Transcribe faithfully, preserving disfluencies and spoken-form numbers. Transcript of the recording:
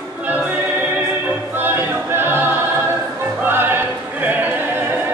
Clavel para lograr, para el querer.